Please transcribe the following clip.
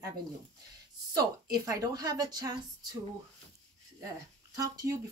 Avenue. So if I don't have a chance to talk to you